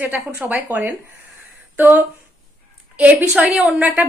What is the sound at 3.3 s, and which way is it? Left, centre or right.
Speech, centre.